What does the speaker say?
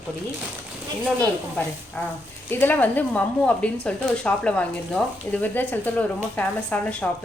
பொடி இன்னொன்று இருக்கும் பாரு. இதெல்லாம் வந்து மம்மு அப்படின்னு சொல்லிட்டு ஒரு ஷாப்பில் வாங்கியிருந்தோம். இது விருதாச்சலத்தில் ரொம்ப ஃபேமஸான ஷாப்பு.